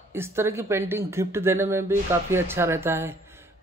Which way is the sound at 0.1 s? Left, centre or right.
Centre.